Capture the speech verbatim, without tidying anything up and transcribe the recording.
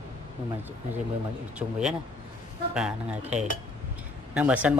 មើលមកយើងមើលមកជុំវាណាបាទហ្នឹងហើយ OK ហ្នឹងបើសិន។